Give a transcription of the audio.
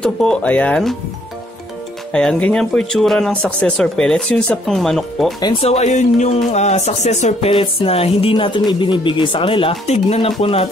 Ito po, ayan. Ayan, ganyan po itsura ng successor pellets, yung sa pangmanok po. And so, ayun yung successor pellets na hindi natin ibinibigay sa kanila. Tignan na po natin.